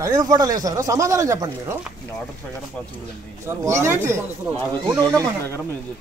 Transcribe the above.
అడిగిన ఫోటోలు వేశారు, సమాధానం చెప్పండి మీరు. ఆర్డర్ ప్రకారం పంచకూడదండి. ఇదేంటి? ప్రకారం.